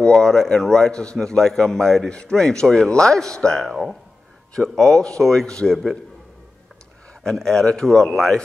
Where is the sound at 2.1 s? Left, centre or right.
Left.